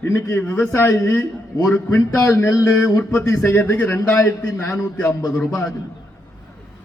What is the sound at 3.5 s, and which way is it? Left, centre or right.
Speech, left.